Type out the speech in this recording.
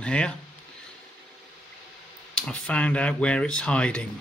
Here, I found out where it's hiding.